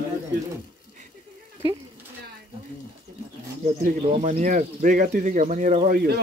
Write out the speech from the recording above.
¿Qué? Gato dice que lo va a maniar. Ve, gato dice que va a maniar a Fabio.